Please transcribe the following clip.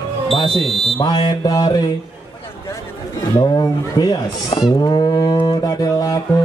Masih pemain dari Lumpias sudah dilakukan.